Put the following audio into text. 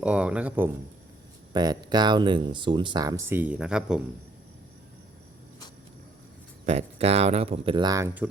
ออกนะครับผม 891034 นะครับผม 89 นะครับผมเป็นล่างชุด